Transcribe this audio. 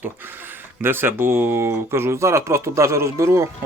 Де все, бо кажу, зараз просто навіть розберу.